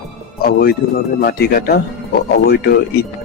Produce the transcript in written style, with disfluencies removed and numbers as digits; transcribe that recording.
অবৈধভাবে মাটি কাটা ও অবৈধ ইট।